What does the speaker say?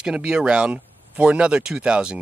Going to be around for another 2,000